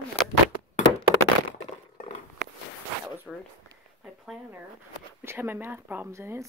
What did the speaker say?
That was rude. My planner, which had my math problems in it.